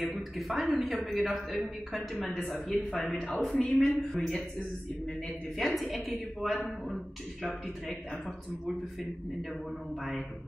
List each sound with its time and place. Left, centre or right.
0.0 s a woman's voice: centre
2.2 s a man's voice: centre
3.3 s a woman's voice: centre
5.6 s a woman's voice: centre